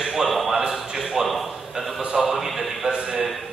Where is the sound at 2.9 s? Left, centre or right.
Right.